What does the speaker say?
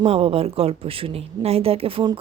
মা বাবার গল্প শুনি। নাহিদাকে ফোন।